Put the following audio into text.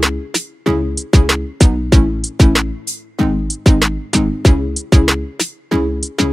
(no speech)